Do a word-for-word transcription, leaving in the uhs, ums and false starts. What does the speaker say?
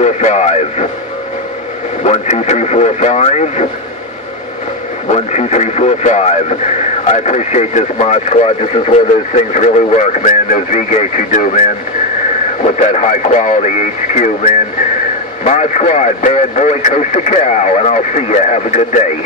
Four five. One two three four five. One two three four five. I appreciate this, Mod Squad. This is where those things really work, man. Those V-gates you do, man. With that high quality H Q, man. Mod Squad, bad boy, Coast to Cal, and I'll see you. Have a good day.